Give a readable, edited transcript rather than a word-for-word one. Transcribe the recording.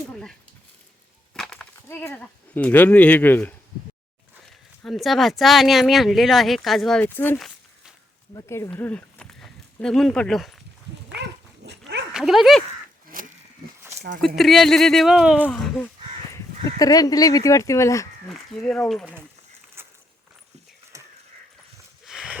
धर नाही, हे कर. आमचा भाचा आणि आम्ही आणलेलो आहे काजवा वेचून, बकेट भरून. दमून पडलो. अगे बागे, कुत्री आली रे देवा. कुत्र्यांची लई भीती वाटते मला.